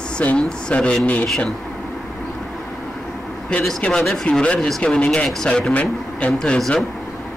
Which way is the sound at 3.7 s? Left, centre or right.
Centre.